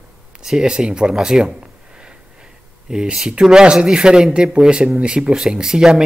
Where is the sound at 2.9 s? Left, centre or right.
Centre.